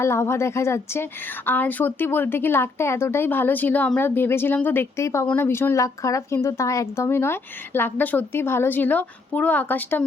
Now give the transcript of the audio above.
Lava দেখা যাচ্ছে। আর সত্যি বলতে কি, লাকটা এতটাই ভালো ছিল, আমরা ভেবেছিলাম তো দেখতেই পাবো না, ভীষণ লাক খারাপ, কিন্তু তা একদমই নয়, লাকটা সত্যিই ভালো ছিল। পুরো আকাশটা।